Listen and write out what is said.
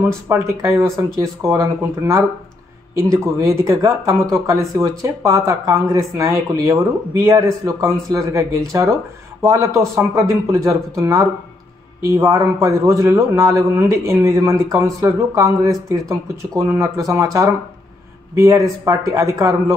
Municipality కైవసం చేసుకోవాలనుకుంటున్నారు. ఇందుకు వేదికగా తమతో కలిసి వచ్చే పాత కాంగ్రెస్ నాయకులు ఎవరు బీఆర్ఎస్లో కౌన్సిలర్గా గెలిచారో వాళ్లతో సంప్రదింపులు జరుపుతున్నారు. ఈ వారం 10 రోజులలో 4 నుండి 8 మంది కౌన్సిలర్లు కాంగ్రెస్ తీర్థం పుచ్చుకోనున్నట్లు సమాచారం. బీఆర్ఎస్ పార్టీ అధికారంలో